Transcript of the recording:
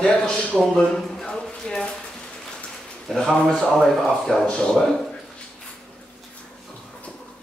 30 seconden. En dan gaan we met z'n allen even aftellen zo, hè.